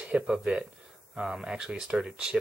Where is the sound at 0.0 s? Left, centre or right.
Centre.